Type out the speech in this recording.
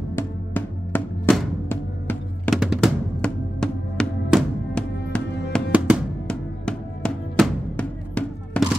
(no speech)